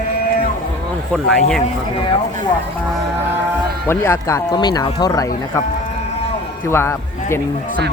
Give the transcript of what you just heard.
น้องคนหลายแห้งครับพี่น้องครับ วันนี้อากาศก็ไม่หนาวเท่าไหร่นะครับ ที่ว่าเย็นสำ